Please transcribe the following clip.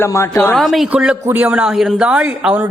பொறாமை கொள்ளக்கூடியவனாக இருந்தால் அவனுடைய